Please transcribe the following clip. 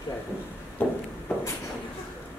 Cześć.